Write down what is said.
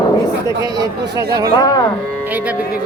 20 থেকে 21,000 হলে এইটা বিক্রি।